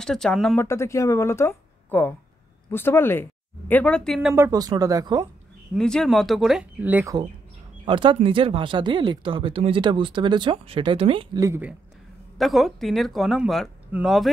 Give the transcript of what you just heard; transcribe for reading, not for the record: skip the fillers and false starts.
4 নম্বরটাতে কী হবে বলো তো? ক। বুঝতে পারলে? এরপরে 3 নম্বর প্রশ্নটা দেখো, নিজের মতো করে লেখো, অর্থাৎ নিজের ভাষা দিয়ে লিখতে হবে, তুমি যেটা বুঝতে পেরেছো সেটাই তুমি লিখবে। দেখো 3-এর ক নম্বর,